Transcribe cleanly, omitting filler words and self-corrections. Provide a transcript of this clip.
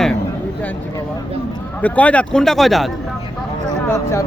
হ্যাঁ। কয় দাঁত? কোনটা কয় দাঁত?